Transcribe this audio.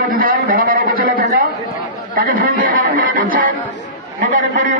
দল ভেড়ামারা উপজেলা ঢাকা, তাকে ফুল দিয়ে বরণ করে নিচ্ছেন মোকারিমপুর।